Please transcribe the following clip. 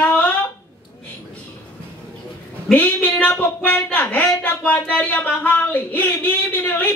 Mimi ninapokwenda naenda kuandalia mahali ili mimi nilipo.